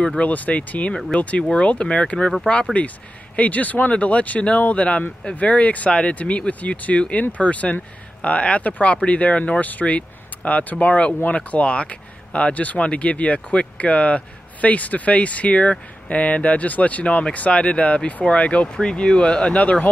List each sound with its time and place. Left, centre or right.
0.2 s speech: left
2.8 s speech: left